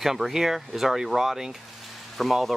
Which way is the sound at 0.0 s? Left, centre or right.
Centre.